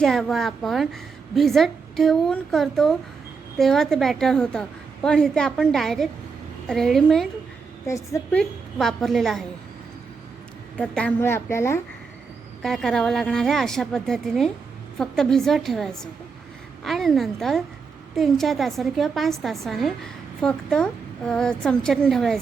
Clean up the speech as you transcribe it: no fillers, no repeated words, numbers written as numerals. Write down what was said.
जेव्हा आपण भिजत ठेवून करतो तेव्हा ते बॅटर होतं, पण इथे आपण डायरेक्ट रेडीमेड त्याचं पीठ वापरलेलं आहे. तर त्यामुळे आपल्याला काय करावं लागणार आहे, अशा पद्धतीने फक्त भिजवत ठेवायचं आणि नंतर 3-4 तासाने किंवा 5 तासाने फक्त चमच्याने ढवळायचं.